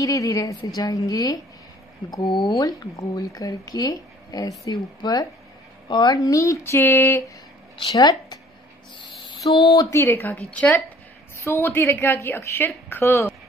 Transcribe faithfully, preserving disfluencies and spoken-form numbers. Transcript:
धीरे धीरे ऐसे जाएंगे, गोल गोल करके ऐसे ऊपर और नीचे। छत, सोती रेखा की छत, सोती रेखा की अक्षर ख।